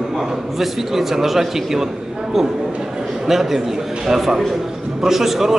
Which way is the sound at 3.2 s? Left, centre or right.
Centre.